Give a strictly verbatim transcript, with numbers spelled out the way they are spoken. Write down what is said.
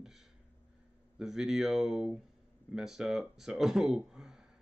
The video messed up, so.